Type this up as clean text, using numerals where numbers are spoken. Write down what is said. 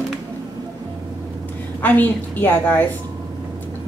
I mean, yeah, guys.